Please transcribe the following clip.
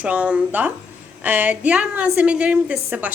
Şu anda. Diğer malzemelerimi de size